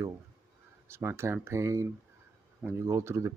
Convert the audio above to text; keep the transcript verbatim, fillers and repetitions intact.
It's my campaign. When you go through the